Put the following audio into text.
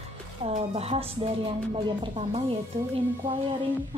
bahas dari yang bagian pertama, yaitu inquiring.